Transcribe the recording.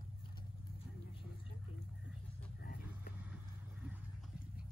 I know she was jumping. She's so fast.